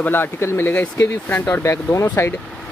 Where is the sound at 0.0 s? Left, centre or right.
Left.